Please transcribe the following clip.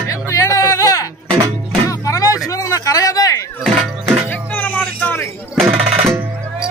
ಎಂದು ಹೇಳುವಾಗ ಪರಮೇಶ್ವರನ ಕರೆಯದೆ ಯಜ್ಞವನ್ನು ಮಾಡಿದ್ದಾನೆ.